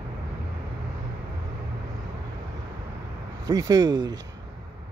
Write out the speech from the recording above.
Free food.